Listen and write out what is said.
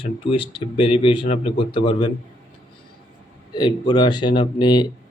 Two step verification আপনি করতে পারবেন। এরপরে আসেন আপনি।